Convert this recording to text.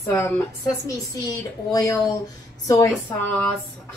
Some sesame seed oil, soy sauce,